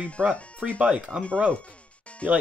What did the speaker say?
Free bike. I'm broke. Be like,